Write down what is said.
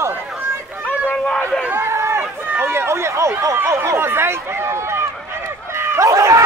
Number 11! Oh yeah, oh yeah, oh. Come on, Zay. Oh.